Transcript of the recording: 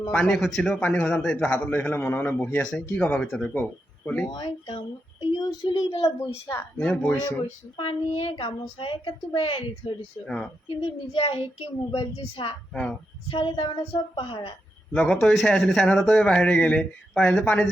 পানী খুজিছিলোঁ, পানী খোজাতে এইটো হাতত লৈ পেলাই মনে মনে বহি আছে। কি ক'বা খুজিছা তই, কও কলি। মই চুলিকেইডাল বৈছা। বৈছো। বৈছো, পানীয়ে গামোচাই কেতুবাই আনি থৈ দিছো। কিন্তু নিজে আহি কি মোবাইলটো চা চালে তাৰমানে চব পাহাৰা। লগত তই চাই আছিলি, চাই নাথাক, তই বাহিৰে গেলি পানী।